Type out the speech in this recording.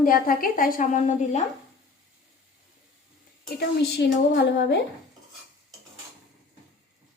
দেওয়া থাকে, তাই সামান্য দিলাম। এটাও মিশিয়ে নেবো ভালোভাবে।